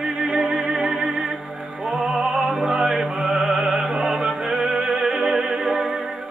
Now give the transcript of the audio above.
On thy bed of hay.